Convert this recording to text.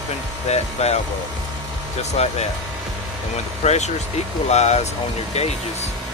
Open that valve up, just like that. And when the pressures equalize on your gauges,